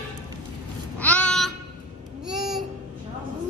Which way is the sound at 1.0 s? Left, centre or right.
Centre.